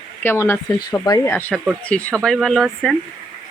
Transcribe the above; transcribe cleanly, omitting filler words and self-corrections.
কেমন আছেন সবাই? আশা করছি সবাই ভালো আছেন।